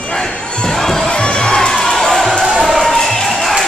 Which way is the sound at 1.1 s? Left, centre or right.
Left.